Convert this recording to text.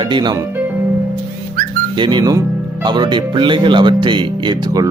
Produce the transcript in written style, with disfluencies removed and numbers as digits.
கடினம். எனினும் அவருடைய பிள்ளைகள் அவற்றை ஏற்றுக்கொள்வார்கள்.